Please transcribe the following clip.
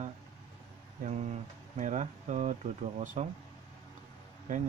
Yang merah ke 220. Oke,